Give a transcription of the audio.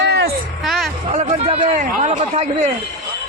হ্যাঁ। ভালো করে যাবে, ভালো করে থাকবে।